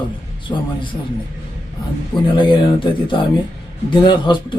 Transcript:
स्वामानी सरने. आणि पुण्याला गेल्यानंतर तिथं आम्ही दिनाथ हॉस्पिटल.